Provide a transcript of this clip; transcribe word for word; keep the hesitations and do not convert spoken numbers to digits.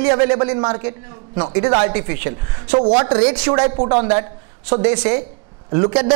Available in market? No, it is artificial. So what rate should I put on that? So they say, look at the